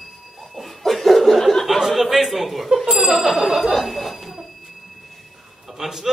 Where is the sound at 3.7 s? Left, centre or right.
Centre.